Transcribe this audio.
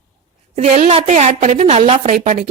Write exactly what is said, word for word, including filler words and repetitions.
இது எல்லாத்தையும் ஆட் பண்ணிட்டு நல்லா ஃப்ரை பண்ணிக்கலாம்.